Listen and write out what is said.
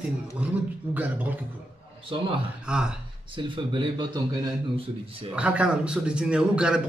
Hormuud wuu gaaray 100,000. Soo maaha? Ha. Silver play buttonka inaa inta ugu soo dejisay. Halkaana lagu soo dejinaya, wuu gaaray.